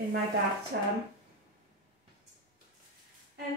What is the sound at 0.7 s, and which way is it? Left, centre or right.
Speech, right.